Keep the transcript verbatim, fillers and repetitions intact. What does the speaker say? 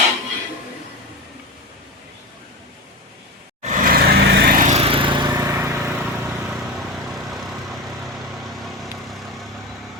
(no speech)